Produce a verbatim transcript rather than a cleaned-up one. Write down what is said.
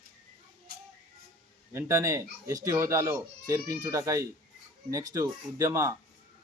వెంటనే ఎస్టీ హోదాలో చేర్పించుటకై నెక్స్ట్ ఉద్యమ.